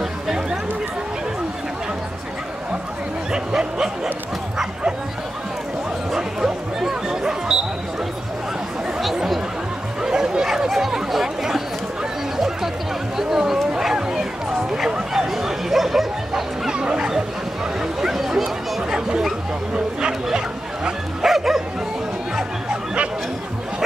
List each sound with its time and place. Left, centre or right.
3.3 s a sound: centre
6.1 s a sound: centre
10.0 s chatter: centre
13.2 s bow-wow: centre
13.7 s a sound: centre
15.3 s bow-wow: centre
16.7 s bow-wow: centre
18.0 s bow-wow: centre
21.3 s bow-wow: centre